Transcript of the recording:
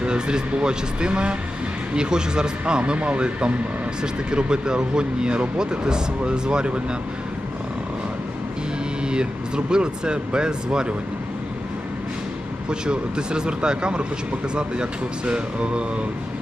З різьбовою частиною. І хочу зараз. Ми мали там все ж таки робити аргонні роботи, тобто зварювання. І зробили це без зварювання. Хочу, тобто розвертаю камеру, хочу показати, як то все.